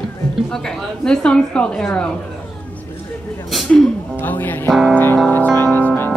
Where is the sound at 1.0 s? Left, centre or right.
Centre.